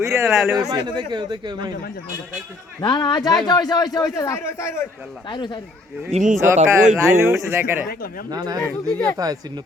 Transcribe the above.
না না, আচ্ছা আচ্ছা, হইছে হইছে হইছে, সাইরো সাইরো। ইমন কথা কইবো। না না, ইয়া থাই চিহ্ন।